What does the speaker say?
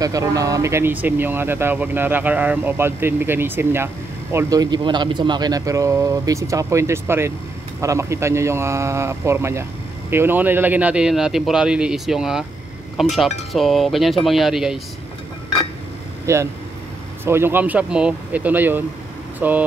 Nagkakaroon ng mechanism yung tinatawag na rocker arm o valve train mechanism niya. Although hindi pa man nakabit sa makina, pero basic tsaka pointers pa rin para makita nyo yung forma niya. Okay, unang-una ilalagay natin na temporarily is yung camshaft. So ganyan siya mangyari, guys. Ayan. So yung camshaft mo, ito na yon. So